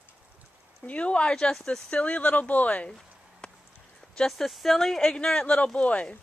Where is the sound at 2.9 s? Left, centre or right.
Centre.